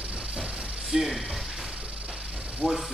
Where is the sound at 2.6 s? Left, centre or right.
Right.